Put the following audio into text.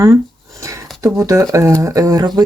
То буду робити.